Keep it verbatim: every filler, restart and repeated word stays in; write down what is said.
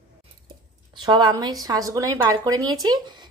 সব আমের শাঁসগুলো আমি বার করে নিয়েছি।